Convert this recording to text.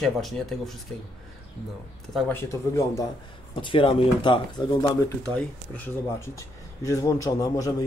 Siewacz, nie? Tego wszystkiego. No, to tak właśnie to wygląda. Otwieramy ją tak, zaglądamy tutaj, proszę zobaczyć. Już jest włączona, możemy